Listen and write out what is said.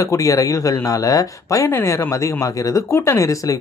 கூடிய ரயில்கள்னால பயண நேரம் அதிகமாகிறது, கூட்ட நெரிசலை.